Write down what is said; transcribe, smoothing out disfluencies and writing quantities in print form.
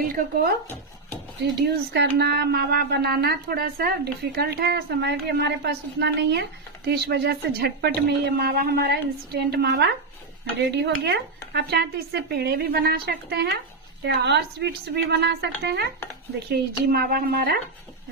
Milk को reduce करना, मावा बनाना थोड़ा सा डिफिकल्ट है, समय भी हमारे पास उतना नहीं है, तो इस वजह से झटपट में ये मावा हमारा इंस्टेंट मावा रेडी हो गया। आप चाहें तो इससे पेड़े भी बना सकते हैं या और स्वीट्स भी बना सकते हैं। देखिए इजी मावा हमारा।